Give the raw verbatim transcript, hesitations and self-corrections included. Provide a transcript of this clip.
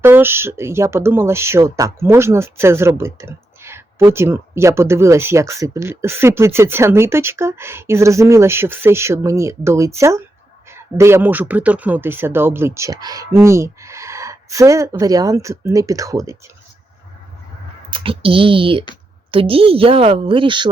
Тож я подумала, що так, можна це зробити. Потім я подивилась, як сиплеться ця ниточка, і зрозуміла, що все, що мені до лиця, де я можу приторкнутися до обличчя, ні, це варіант не підходить. І тоді я вирішила.